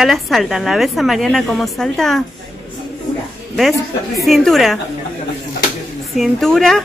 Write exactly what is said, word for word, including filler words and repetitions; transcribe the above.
La saltan, ¿la ves a Mariana cómo salta? ¿Ves? Cintura. Cintura.